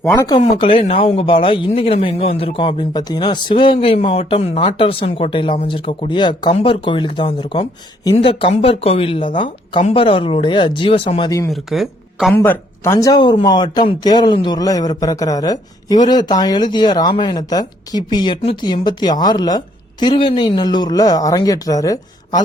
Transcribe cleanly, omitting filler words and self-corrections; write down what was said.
வணக்கம் மக்களே, நான் உங்க பாலா. இன்னைக்கு நம்ம எங்க வந்திருக்கோம் அப்படின்னு பார்த்தீங்கன்னா, சிவகங்கை மாவட்டம் நாட்டரசன் கோட்டையில் அமைஞ்சிருக்கக்கூடிய கம்பர் கோவிலுக்கு தான் வந்திருக்கோம். இந்த கம்பர் கோவிலில் தான் கம்பர் அவர்களுடைய ஜீவ சமாதியும் இருக்கு. கம்பர் தஞ்சாவூர் மாவட்டம் தேரழுந்தூர்ல இவர் பிறக்கிறாரு. இவர் தான் எழுதிய ராமாயணத்தை கிபி 886 திருவெண்ணெய்நல்லூர்ல அரங்கேற்றாரு.